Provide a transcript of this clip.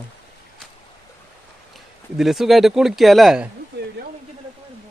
ഇതില് സുഖമായിട്ട് കുളിക്കാല്ലേ?